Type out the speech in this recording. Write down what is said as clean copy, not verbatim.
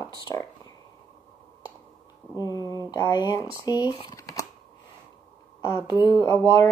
Let's start. Diancie, a blue, a water.